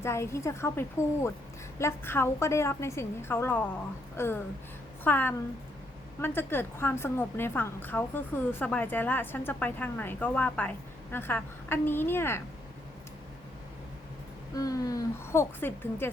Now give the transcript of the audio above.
ใจที่จะเข้าไปพูด และเขาก็ได้รับในสิ่งที่เขารอ เออ ความ มันจะเกิดความสงบในฝั่งของเขาก็คือสบายใจละ ฉันจะไปทางไหนก็ว่าไปนะคะ อันนี้เนี่ย 60ถึง